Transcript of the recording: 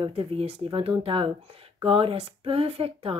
te wees nie, want onthou, God has perfect